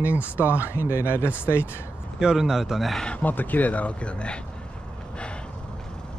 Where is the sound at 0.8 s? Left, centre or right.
Left.